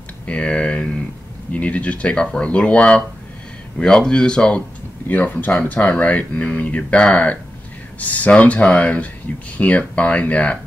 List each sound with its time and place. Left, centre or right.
0.3 s speech: centre
5.0 s speech: left